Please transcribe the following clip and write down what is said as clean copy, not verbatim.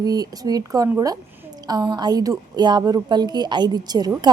ఇవి sweet corn కూడా 5 50 రూపాయలకి 5 ఇచ్చారు.